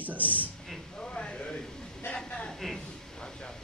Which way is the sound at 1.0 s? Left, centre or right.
Left.